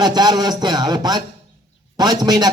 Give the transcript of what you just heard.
4 વર્ષ થયા, હવે 5 મહિના.